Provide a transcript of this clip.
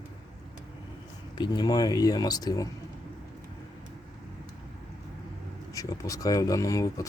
Піднімаю, є мастило. Чи опускаю в даному випадку.